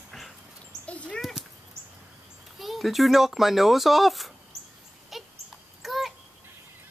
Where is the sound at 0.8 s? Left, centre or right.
Left.